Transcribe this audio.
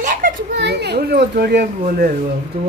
कुछ बोले। वो थोड़ी बोले। तो।